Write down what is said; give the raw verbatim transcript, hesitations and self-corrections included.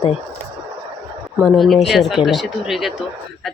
आहे, म्हणून मी शेअर केलं. कशी धुरी घेतो.